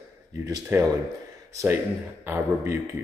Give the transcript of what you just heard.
You just tell him, Satan, I rebuke you.